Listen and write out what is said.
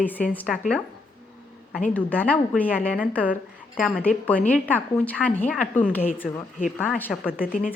Essence टाकलं आणि दुधाला उकळी आल्यानंतर त्यामध्ये पनीर टाकून छान हे आटून घ्यायचं. हे पहा, अशा पद्धतीने.